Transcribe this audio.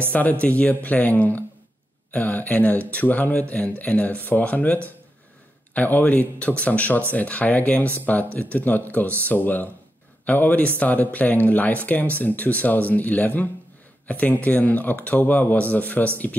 I started the year playing NL200 and NL400. I already took some shots at higher games, but it did not go so well. I already started playing live games in 2011. I think in October was the first